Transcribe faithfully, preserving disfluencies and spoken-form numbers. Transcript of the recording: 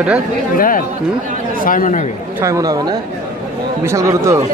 এটা? হুম, ছয় মণ হবে। ছয় মণ হবে না? বিশাল গরু তো।